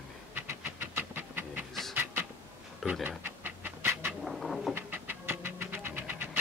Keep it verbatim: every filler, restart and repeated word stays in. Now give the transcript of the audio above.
Yes. Done ya.